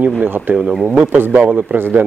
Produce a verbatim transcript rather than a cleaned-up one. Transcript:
Ні в негативному. Ми позбавили президента.